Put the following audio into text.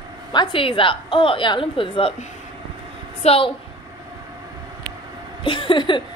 My titties out. Oh yeah, let me put this up. So.